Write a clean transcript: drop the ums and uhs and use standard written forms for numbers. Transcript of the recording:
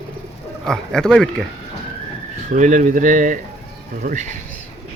আহ, এত প্রাইভেট কে? শরীরের ভিতরে।